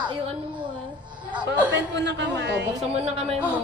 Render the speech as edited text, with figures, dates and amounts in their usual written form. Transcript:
Yung ano mo ah. Pa-open po ng kamay. Oh, buksan mo na kamay mo.